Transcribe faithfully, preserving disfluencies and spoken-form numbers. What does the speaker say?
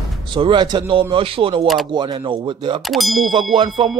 So right now, I'm showing you what I go on now. With the, a good move I go on from.